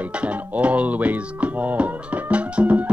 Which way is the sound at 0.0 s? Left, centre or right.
Right.